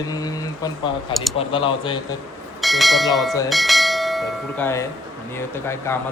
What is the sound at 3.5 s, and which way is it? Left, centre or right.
Bell, centre.